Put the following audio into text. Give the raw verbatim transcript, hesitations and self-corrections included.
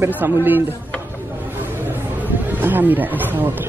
Pero está muy linda. Ah, mira, esta otra.